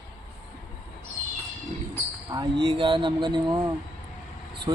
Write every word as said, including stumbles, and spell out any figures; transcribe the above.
ಈಗ ನಮ್ಗೆ ನೀವು.